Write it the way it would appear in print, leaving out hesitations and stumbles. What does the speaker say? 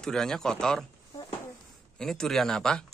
Duriannya kotor. Ini durian apa?